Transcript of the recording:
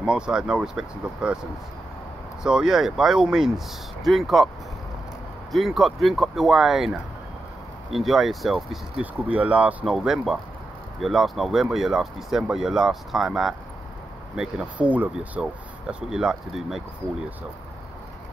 Most High is no respecters of persons. So yeah, by all means, drink up. Drink up, drink up the wine. Enjoy yourself. This could be your last November. Your last November, your last December, your last time out making a fool of yourself. That's what you like to do, make a fool of yourself.